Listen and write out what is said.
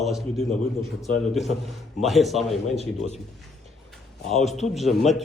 Людина, видно, що ця людина має найменший досвід. А ось тут вже.